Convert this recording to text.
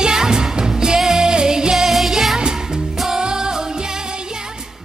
Yeah, yeah, yeah. Oh, yeah, yeah.